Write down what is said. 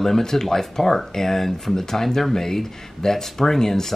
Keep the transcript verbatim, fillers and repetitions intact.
Limited life part, and from the time they're made, that spring inside.